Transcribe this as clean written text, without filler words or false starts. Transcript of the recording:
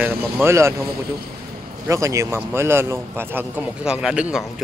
Này là mầm mới lên không cô chú, rất là nhiều mầm mới lên luôn, và thân có một cái thân đã đứng ngọn.